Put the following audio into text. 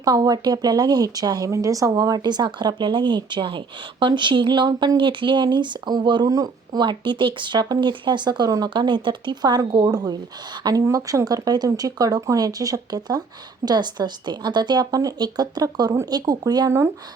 पाव वाटी आपल्याला घ्यायची आहे, म्हणजे सव्वा वाटी साखर आपल्याला घ्यायची आहे. पण शीग लावून पण घेतली आणि वरून वाटीत एक्स्ट्रा पण घेतली असं करू नका, नाहीतर ती फार गोड होईल आणि मग शंकरपाळी तुमची कडक होण्याची शक्यता जास्त असते. आता ते आपण एकत्र करून एक उकळी आणून.